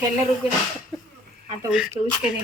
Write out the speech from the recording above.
పెళ్ళ రుబ్బిన అంత ఉసుక ఉసుక.